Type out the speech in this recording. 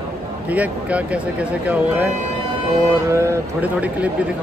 ठीक है, क्या कैसे कैसे क्या हो रहा है, और थोड़ी थोड़ी क्लिप भी दिखा।